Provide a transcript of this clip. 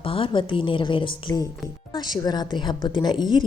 ಪಾರ್ವತಿ ನೆರವೇರಿಸ್ಲಿ. ಶಿವರಾತ್ರಿ ಹಬ್ಬದ ದಿನ ಈ.